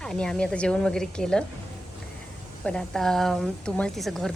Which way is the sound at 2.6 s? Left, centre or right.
Centre.